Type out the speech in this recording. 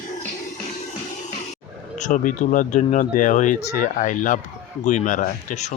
ছবি তোলার জন্য দেয়া হয়েছে I love Guimara একটা।